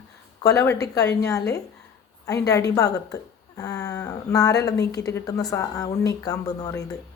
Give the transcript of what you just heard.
കൊല വെട്ടിക്കഴിഞ്ഞാൽ അതിന്റെ അടിഭാഗത്ത് നാരെല്ലാം നീക്കിയിട്ട് കിട്ടുന്ന ഉണ്ണിക്കാമ്പ് എന്ന് പറയുന്നത്.